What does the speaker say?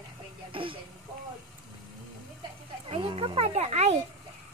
Ayah kepada air.